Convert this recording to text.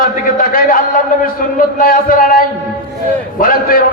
দিকে তাকাইলে আল্লাহ নবীর সুন্নত নাই, আছে না নাই? বলেন তো।